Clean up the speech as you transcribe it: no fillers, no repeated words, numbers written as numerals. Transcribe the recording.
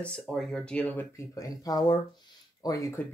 Or you're dealing with people in power, or you could